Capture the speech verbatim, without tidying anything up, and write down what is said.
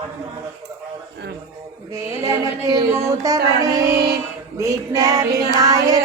வேலனுக்கு மூத்தவனே விக்ன விநாயக.